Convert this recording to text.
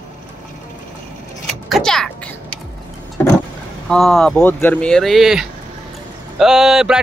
खचाक। हाँ, बहुत गर्मी है रे।